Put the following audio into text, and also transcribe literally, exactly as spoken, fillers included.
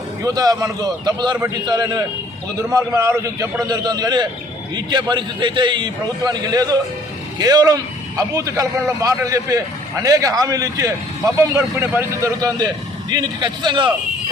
యువత మనకు తప్పుదారి పట్టిస్తారని ఒక దుర్మార్గమైన ఆలోచన చెప్పడం జరుగుతుంది. కానీ ఇచ్చే పరిస్థితి అయితే ఈ ప్రభుత్వానికి లేదు. కేవలం అభూత కల్పనలో మాటలు చెప్పి అనేక హామీలు ఇచ్చి పబ్బం గడుపుకునే పరిస్థితి జరుగుతుంది. దీనికి ఖచ్చితంగా.